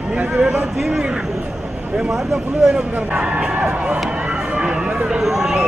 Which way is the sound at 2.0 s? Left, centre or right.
Centre.